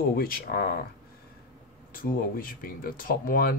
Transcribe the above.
Two of which being the top one.